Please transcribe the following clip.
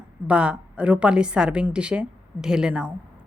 বা রূপালি সার্ভিং ডিশে ঢেলে নাও।